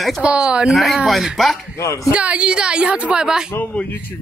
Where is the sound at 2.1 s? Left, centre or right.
Centre.